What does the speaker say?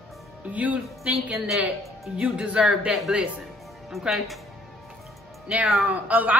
You thinking that you deserve that blessing, okay? Now, a lot